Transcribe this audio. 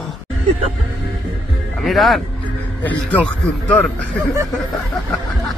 A mirar, el Doctor.